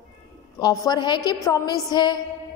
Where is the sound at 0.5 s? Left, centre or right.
Centre.